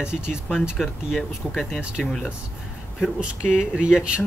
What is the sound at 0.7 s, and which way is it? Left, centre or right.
Speech, centre.